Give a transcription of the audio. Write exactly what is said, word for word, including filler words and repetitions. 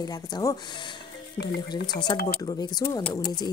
भइरहेको छ हो। डल्ले खोर्सानी छ सात बोट रोपेको छु। अन्त उसले चाहिँ।